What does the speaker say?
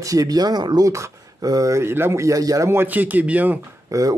Est bien, l'autre, il y a la moitié qui est bien.